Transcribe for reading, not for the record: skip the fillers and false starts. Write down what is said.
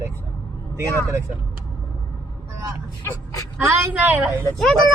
Alexa. Tingnan natin, Alexa. Hi, Zaira. Okay, let's